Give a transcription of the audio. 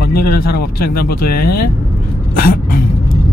건너려는 사람 없죠, 횡단보도에.